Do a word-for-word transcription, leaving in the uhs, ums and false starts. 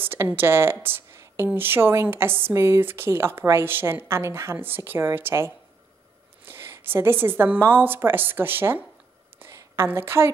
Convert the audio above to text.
And dirt, ensuring a smooth key operation and enhanced security. So this is the Marlsborough Escutcheon, and the code